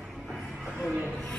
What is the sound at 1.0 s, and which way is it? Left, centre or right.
Music, centre.